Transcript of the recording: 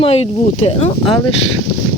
Мають бути. Ну, але ж.